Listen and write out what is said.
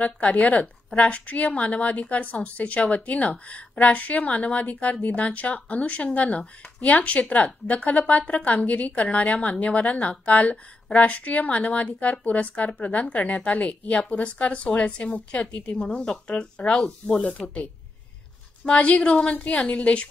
कार्यरत राष्ट्रीय मानवाधिकार संस्थेच्या वतीनं राष्ट्रीय मानवाधिकार दिनाच्या अनुषंगानं या क्षेत्रात दखलपात्र कामगिरी करणाऱ्या मान्यवरांना काल राष्ट्रीय मानवाधिकार पुरस्कार प्रदान करण्यात आले. या पुरस्कार सोहळ्याचे मुख्य अतिथी म्हणून डॉ. राऊत बोलत होते. माजी गृहमंत्री अनिल देशमुख.